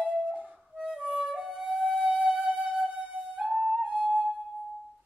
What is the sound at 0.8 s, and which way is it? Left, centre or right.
Music, centre.